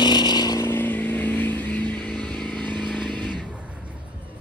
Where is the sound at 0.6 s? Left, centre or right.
Left; by 2.7 s centre.